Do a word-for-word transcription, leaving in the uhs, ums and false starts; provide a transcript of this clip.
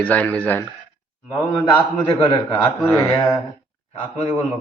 Design बिझाईन. बाबा म्हणतो आतमध्ये कलर का आतमध्ये? ह्या आतमध्ये कोण?